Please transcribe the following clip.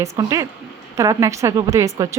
వేసుకుంటే తర్వాత నెక్స్ట్ సరిపోతే వేసుకోవచ్చు.